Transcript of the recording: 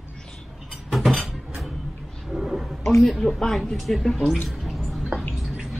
អូនលក់បាយតិចទៀតទៅបង។